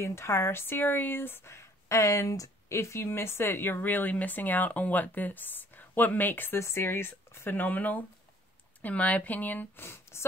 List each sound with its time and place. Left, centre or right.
0.0 s speech: left
6.6 s speech: left